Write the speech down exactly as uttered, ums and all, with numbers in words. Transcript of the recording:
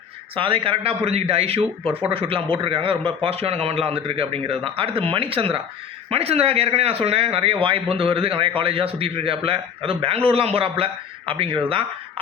So அதை கரெக்டாக புரிஞ்சுக்கிட்ட ஐஷு இப்போ ஒரு ஃபோட்டோ ஷூட்லாம் போட்டிருக்காங்க. ரொம்ப பாசிட்டிவான கமெண்ட்லாம் வந்துட்டு இருக்கு அப்படிங்கிறது தான். அடுத்து மணிச்சந்திரா. மணிச்சந்திராக்கு ஏற்கனவே நான் சொன்னேன், நிறைய வாய்ப்பு வந்து வருது, நிறைய காலேஜாக சுற்றிட்டு இருக்காப்புல, அதுவும் பெங்களூர்லாம் போகிறாப்புல அப்படிங்கிறது தான்.